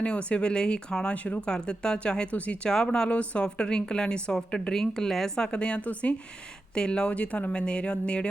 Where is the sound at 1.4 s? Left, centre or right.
Centre.